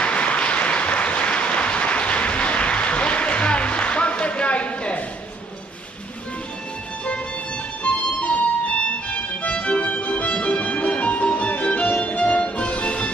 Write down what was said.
Rozegrajte, rozegrajte.